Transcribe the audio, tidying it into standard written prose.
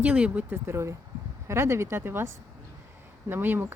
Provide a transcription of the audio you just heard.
Ділою будьте здорові! Рада вітати вас на моєму